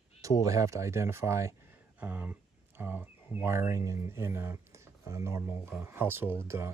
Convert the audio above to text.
Tool to have to identify wiring in a normal household.